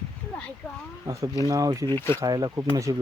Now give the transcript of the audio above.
असं बिना औषधीचं खायला खूप नशीब.